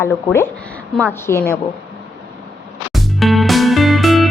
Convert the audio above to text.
ভালো করে মাখিয়ে নেব।